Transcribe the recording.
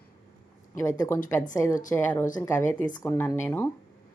ఇవైతే కొంచెం పెద్ద సైజు వచ్చాయి ఆ రోజు, ఇంకా అవే తీసుకున్నాను నేను.